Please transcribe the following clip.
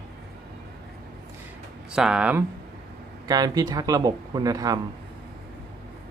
3 การพิทักษ์ระบบคุณธรรม